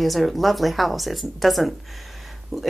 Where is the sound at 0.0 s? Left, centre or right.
Centre.